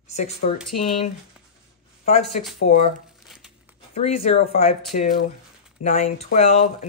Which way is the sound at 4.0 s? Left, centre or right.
Centre.